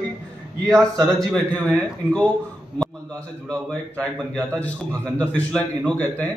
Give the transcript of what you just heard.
ये आज शरद जी बैठे हुए हैं, इनको मलद्वार से जुड़ा हुआ एक ट्रैक बन गया था जिसको भगंदर फिस्टुला इन एनो कहते हैं।